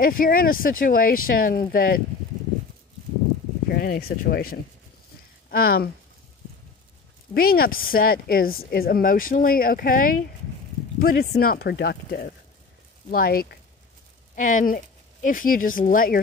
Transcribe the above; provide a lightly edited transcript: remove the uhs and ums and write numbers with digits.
If you're in a situation that, if you're in any situation, being upset is emotionally okay, but it's not productive. Like, and if you just let